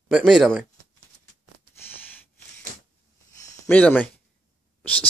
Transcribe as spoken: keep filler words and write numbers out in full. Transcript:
Mírame. Mírame.